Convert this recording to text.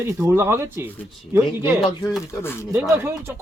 더 올라가겠지. 그렇지. 이게 냉각 효율이 떨어지니까. 냉각 효율이 조금.